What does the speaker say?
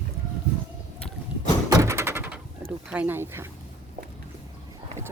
มาดูภายในค่ะ ก็จะ